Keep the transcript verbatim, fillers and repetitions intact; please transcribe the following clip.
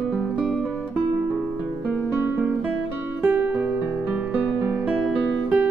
(no speech)